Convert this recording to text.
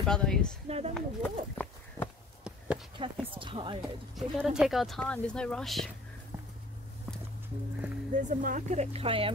Brother is. No, they want to walk. Kathy's tired. We gotta take our time. There's no rush. There's a market at Kiama.